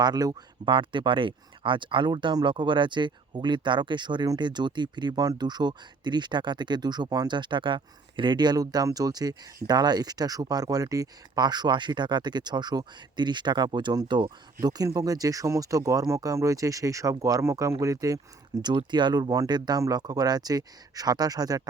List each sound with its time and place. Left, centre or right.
0.0 s speech: right
0.7 s speech: right
18.6 s speech: right